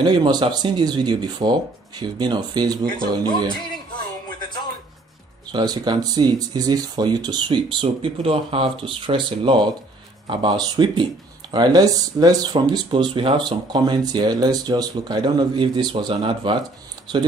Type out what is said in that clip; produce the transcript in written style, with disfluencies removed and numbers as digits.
I know you must have seen this video before if you've been on Facebook or anywhere. So as you can see, it's easy for you to sweep. So people don't have to stress a lot about sweeping. All right, let's from this post we have some comments here. Let's just look. I don't know if this was an advert. So